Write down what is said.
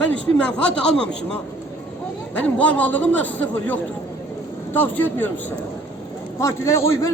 Ben hiçbir menfaat almamışım ha. Benim var varlığım da sıfır yoktur. Tavsiye etmiyorum size. Partilere oy ver.